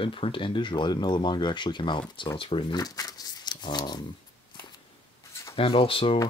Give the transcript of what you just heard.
In print and digital. I didn't know the manga actually came out, so it's pretty neat. And also,